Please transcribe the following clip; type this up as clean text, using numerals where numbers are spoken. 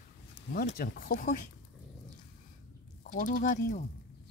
まるちゃんかわいい。転がりよ。